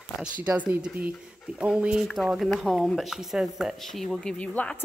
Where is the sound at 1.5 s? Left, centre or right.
Centre.